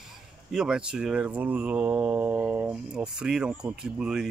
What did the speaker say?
Io penso di aver voluto offrire un contributo di